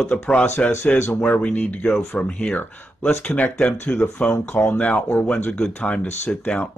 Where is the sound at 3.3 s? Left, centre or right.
Left.